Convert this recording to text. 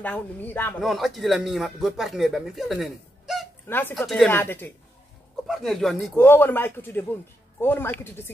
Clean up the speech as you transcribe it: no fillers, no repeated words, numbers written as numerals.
Nda honɗum mi yiɗaama. Non, accide la mi maɓɓe, go partenaire ɓe amin, fiyata nene. Na sifa ɓe yaadete. Ko partenaire jo an ni ko. Ko woni ma accitude bonki. Ko woni ma accitude.